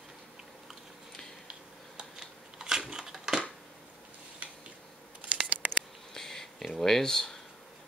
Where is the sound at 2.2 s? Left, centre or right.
Centre.